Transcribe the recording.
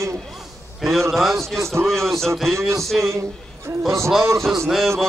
Ти йорданські струї освятив єси, пославши з неба.